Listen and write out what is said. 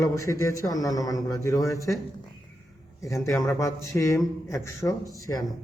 বসিয়ে দিয়েছি, অন্যান্য মানগুলো জিরো হয়েছে। এখান থেকে আমরা পাচ্ছি 196।